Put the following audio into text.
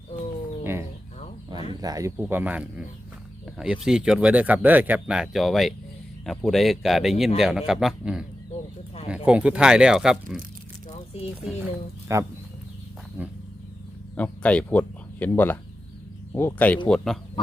โอ้ เออ เอา บ้านอีหลาอยู่ภูผาม่าน FC จดไว้เด้อครับเด้อแคปหน้าจอไว้ผู้ใดก็ได้ยินแล้วนะครับเนาะ โค้งสุดท้าย โค้งสุดท้ายแล้วครับ 2441 ครับเอาไก่พวดเห็นบ่ล่ะโอ้ไก่พวดเนาะ